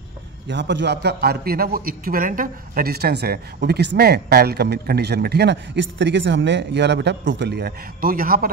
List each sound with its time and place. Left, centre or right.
0.5 s a man's voice: right